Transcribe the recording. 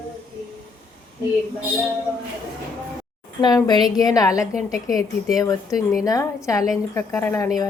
ನಾನು ಬೆಳಿಗ್ಗೆ 4 ಗಂಟೆಗೆ ಎದ್ದಿದ್ದೆ. ಇವತ್ತಿನ ದಿನ ಚಾಲೆಂಜ್ ಪ್ರಕಾರ ನಾನು.